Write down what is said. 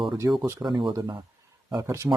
ಅವ್ರ ಜೀವಕ್ಕೋಸ್ಕರ ನೀವು ಅದನ್ನ ಖರ್ಚು.